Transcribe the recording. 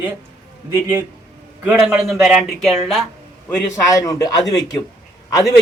ഇതിൽ കീടങ്ങളൊന്നും വരാണ്ടിരിക്കാനുള്ള ഒരു സാധനമുണ്ട്, അത് വയ്ക്കും. അത്.